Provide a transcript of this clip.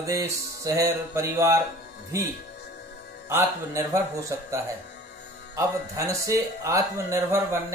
प्रदेश, शहर, परिवार भी आत्मनिर्भर हो सकता है। अब धन से आत्मनिर्भर बनने।